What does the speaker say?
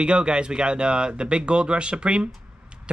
We go, guys. We got the big Gold Rush Supreme.